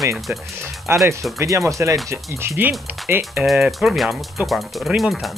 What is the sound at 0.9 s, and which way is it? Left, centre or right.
Speech, right.